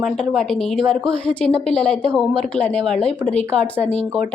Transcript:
ఏమంటారు వాటిని, ఇది వరకు చిన్నపిల్లలు అయితే హోంవర్క్లు అనేవాళ్ళు, ఇప్పుడు రికార్డ్స్ అని ఇంకోటి.